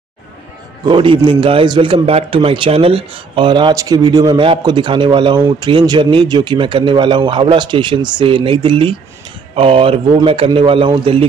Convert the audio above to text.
Good evening guys, welcome back to my channel. और आज के वीडियो में मैं आपको दिखाने वाला हूँ ट्रेन जर्नी, जो कि मैं करने वाला हूँ हावड़ा स्टेशन से नई दिल्ली, और वो मैं करने वाला हूँ दिल्ली।